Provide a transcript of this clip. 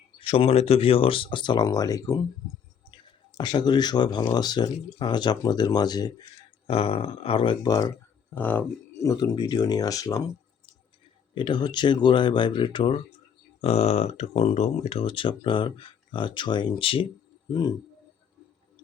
সম্মানিত ভিউয়ার্স, আসসালামু আলাইকুম। আশা করি সবাই ভালো আছেন। আজ আপনাদের মাঝে আরও একবার নতুন ভিডিও নিয়ে আসলাম। এটা হচ্ছে গোড়ায় ভাইব্রেটর একটা কন্ডম। এটা হচ্ছে আপনার 6 ইঞ্চি।